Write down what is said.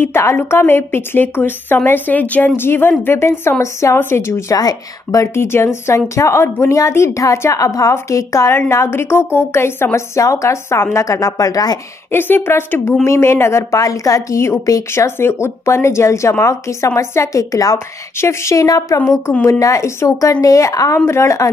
तालुका में पिछले कुछ समय से जनजीवन विभिन्न समस्याओं से जूझ रहा है। बढ़ती जनसंख्या और बुनियादी ढांचा अभाव के कारण नागरिकों को कई समस्याओं का सामना करना पड़ रहा है। इसी पृष्ठभूमि में नगरपालिका की उपेक्षा से उत्पन्न जल जमाव की समस्या के खिलाफ शिवसेना प्रमुख मुन्ना इसोकर ने आमरण।